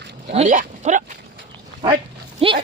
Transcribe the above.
કાળિયા. ફરો. હટ. હી.